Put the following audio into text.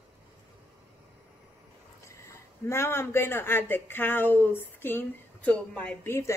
Now I'm going to add the cow skin to my beef.